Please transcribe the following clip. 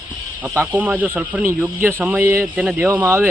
પાકોમાં જો સલ્ફરની યોગ્ય સમયે તેને દેવામાં આવે.